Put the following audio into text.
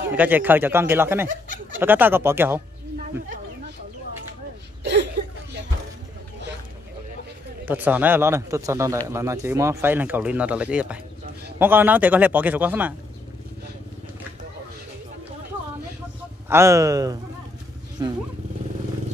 Cái chị khơi cho con kia lo cái này. Nó cái ta có bỏ kiểu không? Tôi sợ nó lo này, tôi sợ nó là nó chỉ muốn phải lên cầu lên nó là chỉ phải. Muốn con nó để có thể bỏ cái số con mà. Ờ. Ừ.